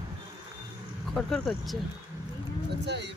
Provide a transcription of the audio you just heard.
খড়খড় করছে।